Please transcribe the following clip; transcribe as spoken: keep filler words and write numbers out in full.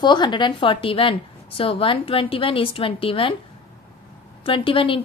four hundred forty-one. So one twenty-one is twenty-one. twenty-one into